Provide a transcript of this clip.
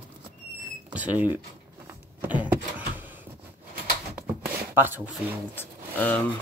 To Battlefield.